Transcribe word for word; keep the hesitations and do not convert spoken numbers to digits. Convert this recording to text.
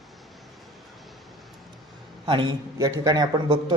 आणि या ठिकाणी आपण बघतो.